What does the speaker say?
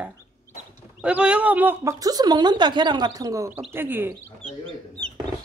여보, 이거 막 주워 먹는다, 계란 같은 거, 껍데기. 갖다 여야 된다.